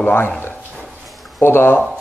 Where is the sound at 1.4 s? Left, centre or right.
Left.